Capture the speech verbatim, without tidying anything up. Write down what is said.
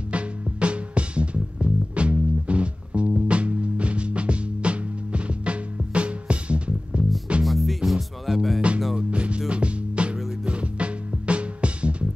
My feet don't smell that bad. No, they do. They really do.